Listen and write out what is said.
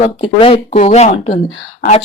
భక్తి కూడా ఎక్కువగా ఉంటుంది. ఆ.